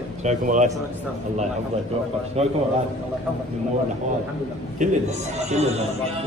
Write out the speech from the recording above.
شلونكم غاسي؟ الله يحفظك ويوفقك. شلونكم غاسي؟ الله يحفظك. الأمور الأحوال؟ الحمد لله. كل الهلا كل الهلا.